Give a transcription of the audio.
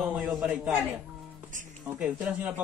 Vamos a llevar para Italia. Ok, usted es la señora.